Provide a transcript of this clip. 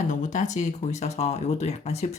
너무 따지고 있어서 이것도 약간 슬픈.